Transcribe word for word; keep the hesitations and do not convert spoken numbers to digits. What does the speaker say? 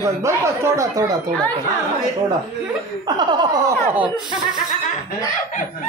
बस बस बस, थोड़ा थोड़ा थोड़ा थोड़ा।